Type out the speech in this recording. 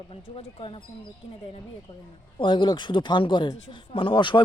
মানে যোগাযোগ করে না, ফোন কিনে দেয় না, বিয়ে করে না। ও এগুলো শুধু ফান করে, মানে অসহায়।